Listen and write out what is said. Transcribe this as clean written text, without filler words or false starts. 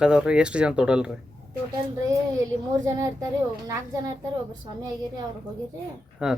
ಅದಾವ್ರಿ, ಎಷ್ಟು ಜನ ಟೋಟಲ್ ರೀ? ಟೋಟಲ್ ರೀ ಇಲ್ಲಿ ಮೂರು ಜನ ಇರ್ತಾರೆ, ನಾಲ್ಕು ಜನ ಇರ್ತಾರೆ. ಒಬ್ರು ಸ್ವಾಮಿ ಆಗಿರಿ, ಅವ್ರು ಹೋಗಿರಿ. ಹಾಂ.